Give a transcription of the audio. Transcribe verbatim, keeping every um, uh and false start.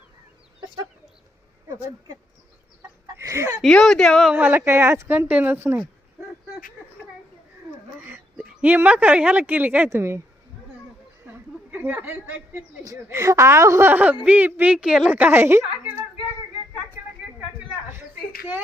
येऊ द्या हो, मला काही आज कंटेनच नाही. ही मका ह्याला केली काय तुम्ही? आव बी बी केलं काय?